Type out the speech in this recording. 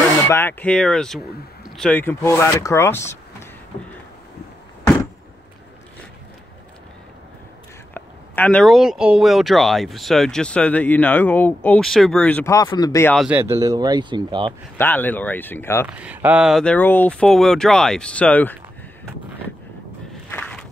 In the back here, so you can pull that across. And they're all all-wheel drive, so just so that you know, all Subarus, apart from the BRZ, the little racing car, that little racing car, they're all four-wheel drive. So